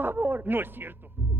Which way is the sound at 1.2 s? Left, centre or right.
Right.